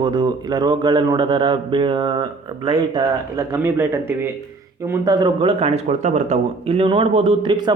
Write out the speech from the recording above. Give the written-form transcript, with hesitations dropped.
ಇಲ್ಲ ರೋಗಗಳಲ್ಲಿ ನೋಡೋದಾರ ಬ್ಲೈಟ ಇಲ್ಲ ಗಮ್ಮಿ ಬ್ಲೈಟ್ ಅಂತೀವಿ. ಇವು ಮುಂತಾದ ರೋಗಗಳು ಕಾಣಿಸ್ಕೊಳ್ತಾ ಬರ್ತಾವೆ. ಇಲ್ಲಿ ನೀವು ನೋಡ್ಬೋದು, ತ್ರಿಪ್ಸ.